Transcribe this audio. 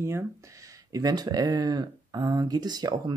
Hier. Eventuell geht es hier auch um